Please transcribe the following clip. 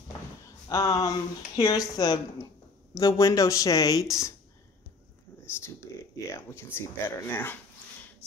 Here's the window shades. It's too big. Yeah, we can see better now.